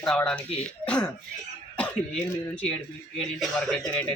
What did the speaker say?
రావడానికి 8 నుంచి 7 వరకు అయితే రేట్.